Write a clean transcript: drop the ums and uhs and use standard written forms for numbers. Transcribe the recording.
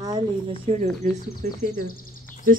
Et monsieur le sous-préfet de